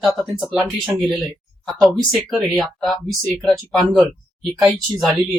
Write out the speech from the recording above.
आता त्यांचं प्लांटेशन गेलेलं आहे. आता 20 एकर हे आता 20 एकराची पानगळ ही काहीची झालेली आहे.